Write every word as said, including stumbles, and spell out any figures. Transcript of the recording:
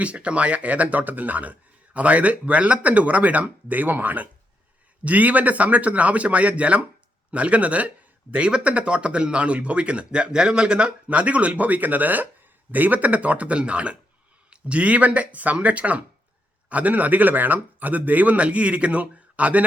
വിശിഷ്ടമായ ഏദൻ തോട്ടത്തിൽ നിന്നാണ്. അതായത് വെള്ളത്തിന്റെ ഉറവിടം ദൈവമാണ്. ജീവന്റെ സംരക്ഷണത്തിന് ആവശ്യമായ ജലം നൽകുന്നത് ദൈവത്തിന്റെ തോട്ടത്തിൽ നിന്നാണ് ഉത്ഭവിക്കുന്നത്. ജ- ജലം നൽകുന്ന നദികൾ ഉത്ഭവിക്കുന്നത് ദൈവത്തിന്റെ തോട്ടത്തിൽ നിന്നാണ്. ജീവന്റെ സംരക്ഷണം, അതിന് നദികൾ വേണം. അത് ദൈവം നൽകിയിരിക്കുന്നു. അതിന്.